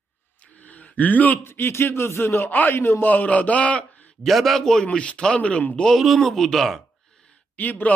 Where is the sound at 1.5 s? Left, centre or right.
Left.